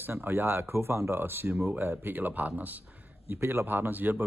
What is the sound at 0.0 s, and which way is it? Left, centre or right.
Speech, right.